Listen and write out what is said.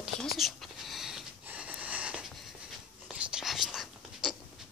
Я зашла. Мне страшно.